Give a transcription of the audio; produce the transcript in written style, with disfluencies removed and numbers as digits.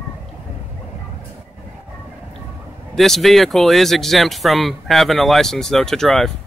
This vehicle is exempt from having a license, though, to drive.